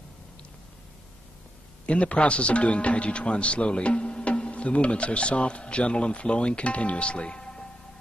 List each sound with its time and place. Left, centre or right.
1.9 s a man's voice: left